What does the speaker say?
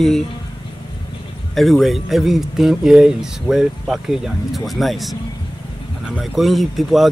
Everywhere, everything here is well packaged and it was nice. And I'm encouraging people out.